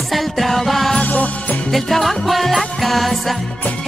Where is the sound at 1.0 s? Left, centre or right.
Left.